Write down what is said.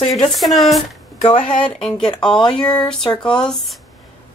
So you're just gonna go ahead and get all your circles.